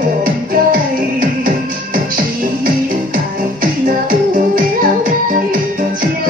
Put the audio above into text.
解，心爱你若有了解。